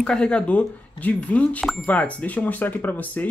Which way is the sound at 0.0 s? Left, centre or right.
Centre.